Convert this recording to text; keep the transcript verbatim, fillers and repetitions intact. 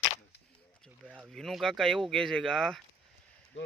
જો ભાઈ, આ વિનુ કાકા એવું કહે છે કે આ.